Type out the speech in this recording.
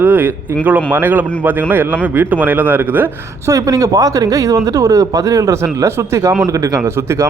இங்கே உள்ள மனைகள் அப்படின்னு பார்த்தீங்கன்னா எல்லாமே வீட்டு மனையில் தான் இருக்குது. ஸோ இப்போ நீங்கள் பார்க்குறீங்க, இது வந்துட்டு ஒரு 17 சென்டில் சுற்றி காம்பவுண்ட் கட்டியிருக்காங்க. சுற்றி.